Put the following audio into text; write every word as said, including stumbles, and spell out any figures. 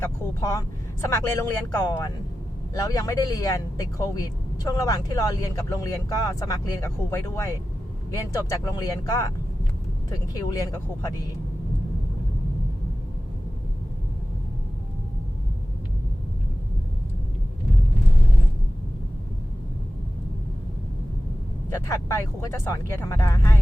กับครูพร้อม สมัครเรียนโรงเรียนก่อน แล้วยังไม่ได้เรียนติดโควิด ช่วงระหว่างที่รอเรียนกับโรงเรียนก็สมัครเรียนกับครูไว้ด้วย เรียนจบจากโรงเรียนก็ ถึงคิวเรียนกับครูพอดี จะถัดไปครูก็จะสอนเกียร์ธรรมดาให้